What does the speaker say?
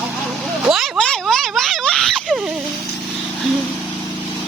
ว้าย ว้าย ว้าย ว้าย ว้าย